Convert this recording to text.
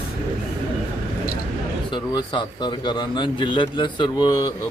सर्व सातारकरांना आणि जिल्ह्यातल्या सर्व.